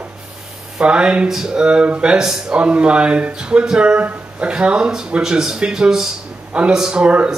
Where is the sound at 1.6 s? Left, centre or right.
Right.